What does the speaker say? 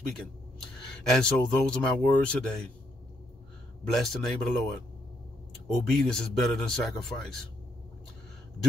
Speaking. And so those are my words today. Bless the name of the Lord. Obedience is better than sacrifice. Do